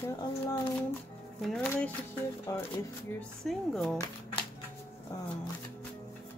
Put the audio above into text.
You're alone in a relationship or if you're single.